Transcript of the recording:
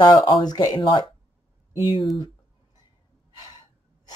I was getting like you.